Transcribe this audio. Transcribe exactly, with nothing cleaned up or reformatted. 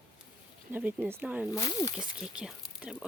Навіть не знаю, маленькі скільки. Треба.